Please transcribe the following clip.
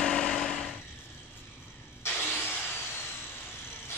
(no speech)